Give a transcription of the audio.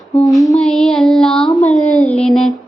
உம்மை அல்லாமல் எனக்கு.